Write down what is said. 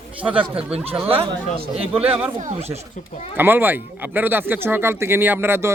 সজাগ থাকবো ইনশাল্লাহ। এই বলে আমার বক্তব্য শেষ। কামাল ভাই, আপনারা তো আজকে সকাল থেকে নিয়ে আপনারা তো।